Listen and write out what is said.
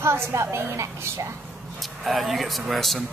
Part about being an extra? You get to wear some